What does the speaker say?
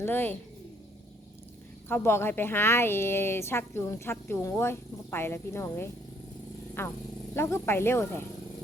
เลย เขาบอกให้ไปหาไอ้ชักจูงชักจูงโอ้ยบ่ไปแล้วพี่น้องเอ้ย เอ้าเราคือไปเร็วแท้